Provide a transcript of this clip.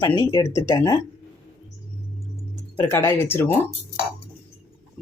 பண்ணி எடுத்துட்டேங்க. ஒரு கடாய் வச்சுருவோம்.